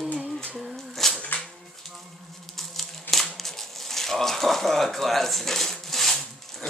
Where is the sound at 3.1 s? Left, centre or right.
Centre.